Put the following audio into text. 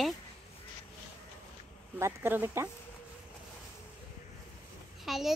बात करो बेटा। हेलो।